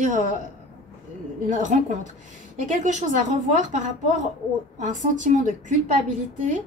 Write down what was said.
Une rencontre. Il y a quelque chose à revoir par rapport à un sentiment de culpabilité.